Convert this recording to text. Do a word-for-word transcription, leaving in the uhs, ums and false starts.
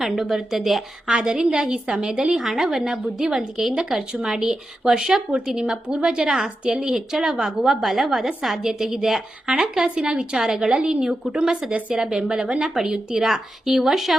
ಕಂಡುಬರುತ್ತದೆ. ಆದ್ದರಿಂದ ಈ ಸಮಯದಲ್ಲಿ ಹಣವನ್ನ ಬುದ್ಧಿವಂತಿಕೆಯಿಂದ ಖರ್ಚು ಮಾಡಿ. ವರ್ಷ ಪೂರ್ತಿ ನಿಮ್ಮ ಪೂರ್ವಜರ ಆಸ್ತಿಯಲ್ಲಿ ಹೆಚ್ಚಳವಾಗುವ ಬಲವಾದ ಸಾಧ್ಯತೆ ಇದೆ. ಹಣಕಾಸಿನ ವಿಚಾರಗಳಲ್ಲಿ ನೀವು ಕುಟುಂಬ ಸದಸ್ಯರ ಬೆಂಬಲವನ್ನ ಪಡೆಯುತ್ತೀರಾ. ಈ ವರ್ಷ.